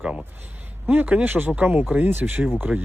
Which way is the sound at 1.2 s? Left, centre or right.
Right.